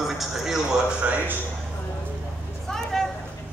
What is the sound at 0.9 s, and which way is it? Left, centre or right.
Speech, right.